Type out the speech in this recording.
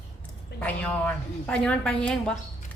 ปลายอน ปลาย้อนปลาแห้งบ่